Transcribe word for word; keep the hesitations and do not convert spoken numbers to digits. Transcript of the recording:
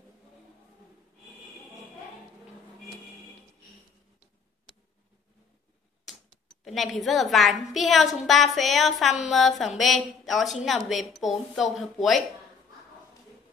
Cái này thì rất là dài. Tiếp theo chúng ta sẽ sang phần B, đó chính là về bốn dâu thờ cuối.